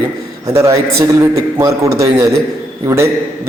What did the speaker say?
അതിന്റെ റൈറ്റ് സൈഡിൽ ഒരു ടിക്ക് മാർക്ക് കൊടുത്തു കഴിഞ്ഞാൽ ഇവിടെ.